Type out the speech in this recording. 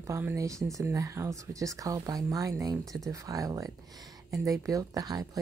Abominations in the house which is called by my name to defile it. And they built the high